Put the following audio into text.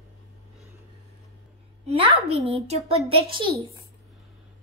Now we need to put the cheese.